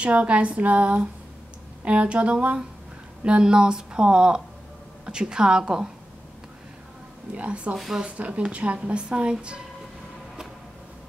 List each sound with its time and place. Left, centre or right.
0.0 s speech: right
7.3 s speech: right
7.7 s speech: centre
8.2 s speech: right